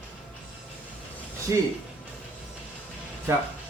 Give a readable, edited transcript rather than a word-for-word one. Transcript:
시작.